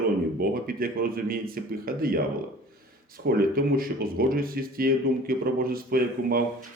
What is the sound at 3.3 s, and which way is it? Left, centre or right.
Speech, right.